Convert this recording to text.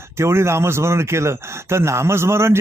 तेवढी नामस्मरण केलं तर नामस्मरण.